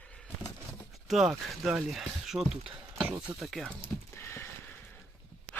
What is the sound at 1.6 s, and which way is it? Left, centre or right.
Speech, centre.